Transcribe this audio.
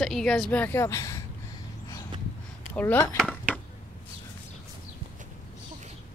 Set you guys back up. Hold up.